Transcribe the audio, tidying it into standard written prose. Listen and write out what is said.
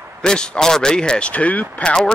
This RV has two power